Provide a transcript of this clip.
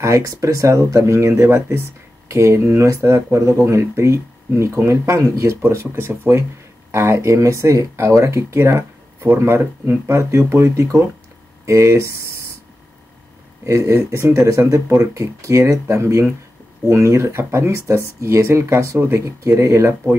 Ha expresado también en debates que no está de acuerdo con el PRI ni con el PAN, y es por eso que se fue a MC. Ahora que quiera formar un partido político es interesante porque quiere también unir a panistas, y es el caso de que quiere el apoyo.